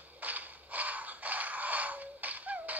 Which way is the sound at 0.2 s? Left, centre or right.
Right.